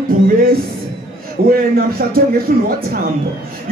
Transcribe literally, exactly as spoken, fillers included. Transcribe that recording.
Ibhubesi wena mhlatho ngehlulu wathambo.